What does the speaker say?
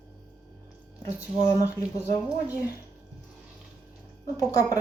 Працювала на хлібозаводі. Ну, поки.